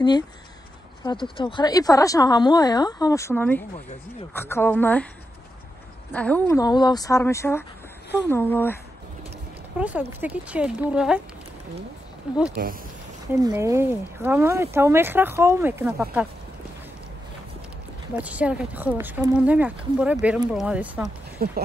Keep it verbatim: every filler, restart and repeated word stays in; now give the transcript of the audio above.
Продукта бихара. И парашам ҳамоая, ҳамашон ҳами калонай. Аю наулав сар мешава. Наулавай. Просто гуфте ки че дура. Не, ғам тав мехӯра, хоб мекуна фақат. Бача чаракати хобашка мондем, якам бора берун баромадистам.